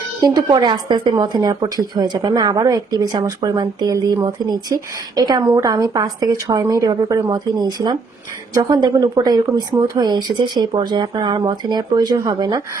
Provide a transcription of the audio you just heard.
কিন্তু পরে আস্তে আস্তে মথে নেওয়ার পর ঠিক হয়ে যাবে। আমি আবারও 1 টেবিল চামচ পরিমাণ তেল দিয়ে মথে নিচ্ছি। এটা মোট আমি 5 থেকে 6 মিনিট এভাবে করে মথে নিয়েছিলাম। যখন দেখবেন উপরটা এরকম স্মুথ হয়ে এসেছে, সেই পর্যায়ে আপনার আর মথে নেওয়ার প্রয়োজন হবে না।